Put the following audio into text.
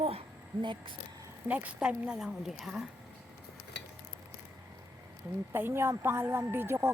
Next time na lang uli, ha? Hintayin niyo ang pangalawang video ko.